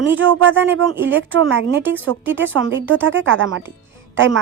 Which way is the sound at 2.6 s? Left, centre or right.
Right.